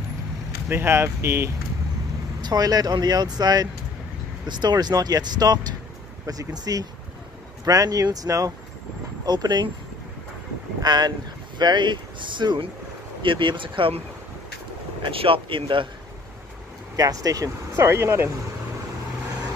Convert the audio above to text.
They have a toilet on the outside. The store is not yet stocked, but you can see brand new, it's now opening, and very soon you'll be able to come and shop in the gas station. Sorry, you're not in.